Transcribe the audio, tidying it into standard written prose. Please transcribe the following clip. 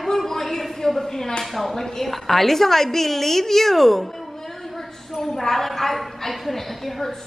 I would want you to feel the pain I felt. Like it. Alison, I believe you. It literally hurt so bad. Like I couldn't. Like it hurt.